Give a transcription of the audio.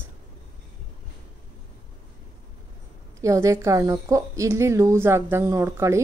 ಯಾವುದೇ ಕಾರಣಕ್ಕೂ ಇಲ್ಲಿ ಲೂಸ್ ಆಗ್ದಂಗೆ ನೋಡ್ಕೊಳ್ಳಿ.